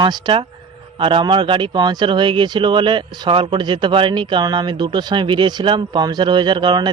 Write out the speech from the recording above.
5টা। আর আমার গাড়ি পাংচার হয়ে গিয়েছিলো বলে সকাল করে যেতে পারিনি, কারণ আমি 2টোর সময় বেরিয়েছিলাম। পাংচার হয়ে যাওয়ার কারণে।